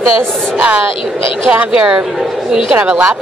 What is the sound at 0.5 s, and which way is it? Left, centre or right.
Speech, right.